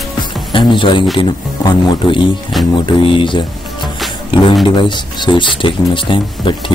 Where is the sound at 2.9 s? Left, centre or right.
Left.